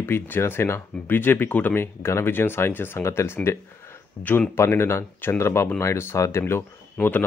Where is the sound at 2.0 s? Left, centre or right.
Left.